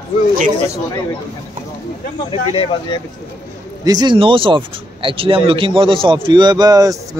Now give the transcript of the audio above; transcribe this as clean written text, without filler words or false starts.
This is no soft. Actually, I'm looking for the soft. You have a